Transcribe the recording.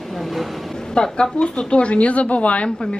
Так, капусту тоже не забываем помешать.